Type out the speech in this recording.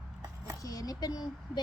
โอเค นี่เป็น